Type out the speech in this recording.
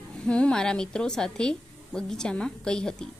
હું મારા મિત્રો સાથે બગીચામાં ગઈ હતી.